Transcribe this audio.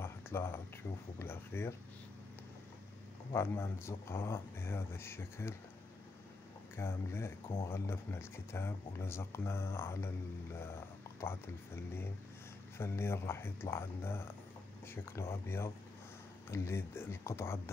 راح تشوفوا بالأخير. وبعد ما نلزقها بهذا الشكل كاملة يكون غلفنا الكتاب ولزقناه على قطعة الفلين. الفلين راح يطلع عندنا شكله أبيض، اللي القطعة.